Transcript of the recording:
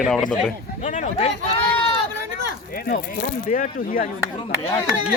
അവിടെ തൊട്ട്. No, from there to here you need to come.